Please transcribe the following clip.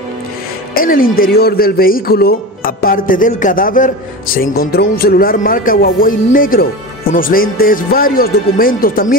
En el interior del vehículo, aparte del cadáver, se encontró un celular marca Huawei negro, unos lentes, varios documentos también.